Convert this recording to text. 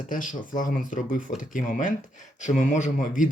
Те, що флагман зробив отакий момент, що ми можемо від.